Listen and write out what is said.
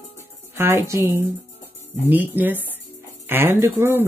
Hygiene, neatness, and grooming.